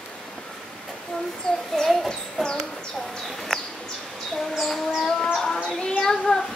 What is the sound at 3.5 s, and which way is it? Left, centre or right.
Bird, centre.